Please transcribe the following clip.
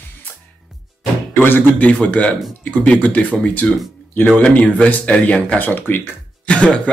It was a good day for them. It could be a good day for me too. You know, let me invest early and cash out quick.